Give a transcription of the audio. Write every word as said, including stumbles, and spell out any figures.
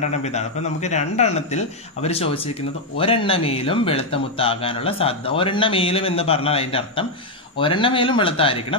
രണ്ടെണ്ണം വീതമാണ്. അപ്പൊ നമുക്ക് രണ്ടെണ്ണത്തിൽ അവർ ചോദിച്ചിരിക്കുന്നത് ഒരെണ്ണമേലും വെളുത്ത മുത്താകാനുള്ള സാധ്യത. ഒരെണ്ണമേലും എന്ന് പറഞ്ഞാൽ അതിന്റെ അർത്ഥം ഒരെണ്ണമേലും വെളുത്തായിരിക്കണം.